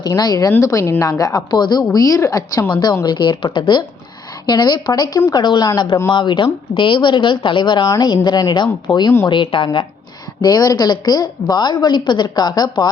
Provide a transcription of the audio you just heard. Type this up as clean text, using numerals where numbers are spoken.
பார்த்திங்கன்னா இழந்து போய் நின்னாங்க. அப்போது உயிர் அச்சம் வந்து அவங்களுக்கு ஏற்பட்டது. எனவே படைக்கும் கடவுளான பிரம்மாவிடம், தேவர்கள் தலைவரான இந்திரனிடம் போயும் முறையிட்டாங்க. தேவர்களுக்கு வாழ்வளிப்பதற்காக.